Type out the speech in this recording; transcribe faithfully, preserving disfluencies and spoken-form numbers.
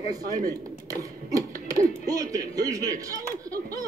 I'm in. Right then, who's next? Oh, oh, oh.